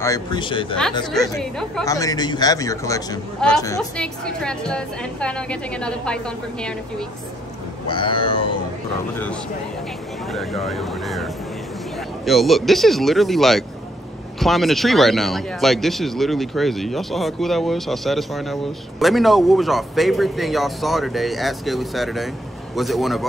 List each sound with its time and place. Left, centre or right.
0.0 s a man's voice: centre
1.1 s speech: centre
7.9 s a man's voice: centre
10.3 s speech: centre
12.3 s speech: centre